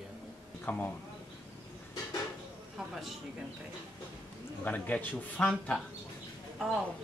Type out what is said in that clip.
Come on. How much you gonna pay? I'm gonna get you Fanta. Oh.